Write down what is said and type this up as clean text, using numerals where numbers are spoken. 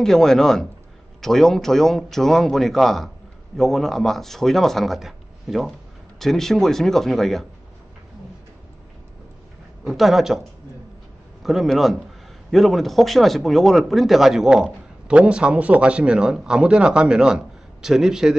경우에는 조용, 조용, 조용 보니까 요거는 아마 소유자만 사는 것 같아요. 그죠? 전입신고 있습니까? 없습니까? 이게? 없다 해놨죠? 그러면은 여러분이 혹시나 싶으면 요거를 프린트 가지고 동사무소 가시면은 아무데나 가면은 전입세대.